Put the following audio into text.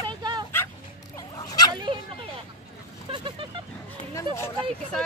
Salihin mo kaya. Tingnan mo, oh, nakikisali.